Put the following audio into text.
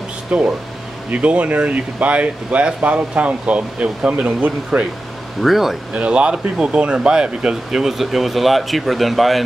Store. You go in there and you could buy the Glass Bottle Town Club. It would come in a wooden crate. Really? And a lot of people go in there and buy it because it was a lot cheaper than buying.